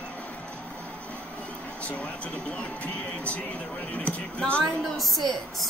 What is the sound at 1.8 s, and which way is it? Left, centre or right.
Music, left.